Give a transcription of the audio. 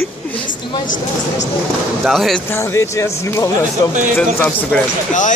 Снимай, ще среща. Да, бе, тази вече я снимам на 100% съм сигурен.